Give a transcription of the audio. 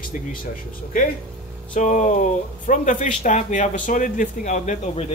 degrees Celsius. Okay? So from the fish tank, we have a solid lifting outlet over there.